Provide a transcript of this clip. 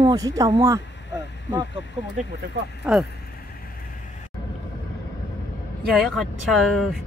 Mua xí chầu mua. Giờ có chờ.